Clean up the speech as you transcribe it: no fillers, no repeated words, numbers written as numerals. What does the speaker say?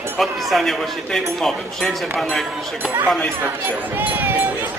Podpisania właśnie tej umowy, przyjęcia Pana jako naszego Pana i Zbawiciela. Dziękuję.